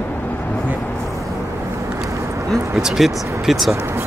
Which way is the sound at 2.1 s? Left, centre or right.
Right.